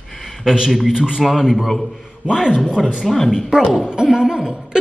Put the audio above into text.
That shit be too slimy, bro. Why is water slimy? Bro, oh my mama.